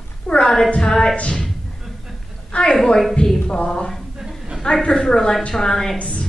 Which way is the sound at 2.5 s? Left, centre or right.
Left.